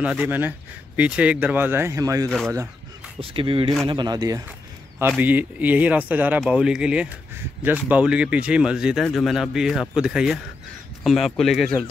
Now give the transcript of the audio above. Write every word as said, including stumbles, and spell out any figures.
बना दी मैंने। पीछे एक दरवाज़ा है हुमायूं दरवाज़ा, उसकी भी वीडियो मैंने बना दी है। अब ये यही रास्ता जा रहा है बाउली के लिए। जस्ट बाउली के पीछे ही मस्जिद है जो मैंने अभी आपको दिखाई है। अब मैं आपको लेके चलता हूँ।